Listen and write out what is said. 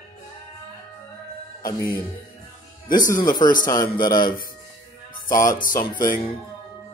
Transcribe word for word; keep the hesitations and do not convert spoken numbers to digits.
I mean, this isn't the first time that I've thought something.